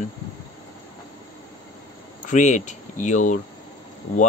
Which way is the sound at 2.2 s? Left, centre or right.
Left.